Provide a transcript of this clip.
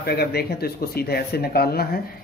अगर देखें तो इसको सीधे ऐसे निकालना है।